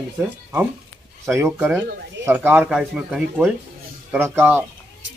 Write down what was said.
से हम सहयोग करें। सरकार का इसमें कहीं कोई तरह का।